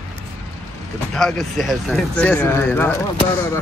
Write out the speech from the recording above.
كتضحك السي حسن، ابتسم لينا.